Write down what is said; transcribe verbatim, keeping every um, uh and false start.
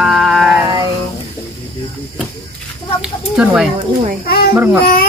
Cun wai. Merengok.